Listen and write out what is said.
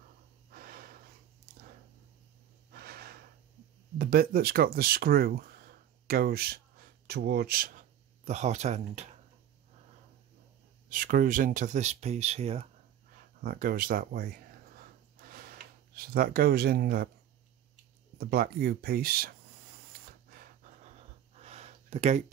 The bit that's got the screw goes towards the hot end. Screws into this piece here, that goes that way. So that goes in the black U piece. The gate